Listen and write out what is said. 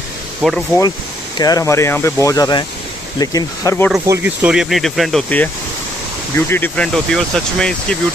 Waterfall खैर हमारे यहाँ पे बहुत ज़्यादा है, लेकिन हर वाटरफॉल की स्टोरी अपनी डिफरेंट होती है, ब्यूटी डिफरेंट होती है और सच में इसकी ब्यूटी।